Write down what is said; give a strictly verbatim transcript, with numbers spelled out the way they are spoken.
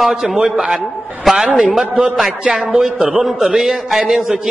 ជាមួយប្រអិន ប្រអិននិមិត្តធ្វើតាចាស់មួយទរុនទរា ឯនាងសុជា។